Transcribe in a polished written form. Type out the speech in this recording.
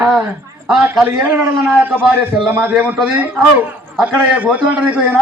ఆ కలిగేడు మెడల నా యొక్క భార్య సెల్లమాదేవి ఉంటది. అక్కడ ఏ గోతులంటే నీకు.